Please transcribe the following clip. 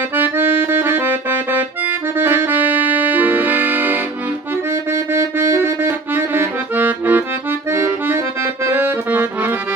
(no speech)